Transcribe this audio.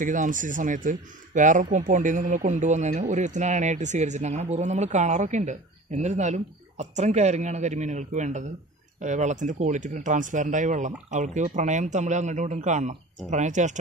താമസിച്ച സമയത്ത് വേറെ പോണ്ടിൽ നിന്ന് നമ്മൾ കൊണ്ടുവന്നതിന് ഒരു വിത്തിനാണയായിട്ട് സ്വീകരിച്ചിട്ടുണ്ട്. അങ്ങനെ പൂർവ്വം നമ്മൾ കാണാറൊക്കെ ഉണ്ട്. എന്നിരുന്നാലും അത്രയും കെയറിങ്ങാണ് കരിമീനുകൾക്ക് വേണ്ടത്. വെള്ളത്തിന്റെ ക്വാളിറ്റി, ട്രാൻസ്പാരന്റായ വെള്ളം, അവർക്ക് പ്രണയം തമ്മിൽ അങ്ങോട്ടും ഇങ്ങോട്ടും കാണണം. പ്രണയ ചേഷ്ട.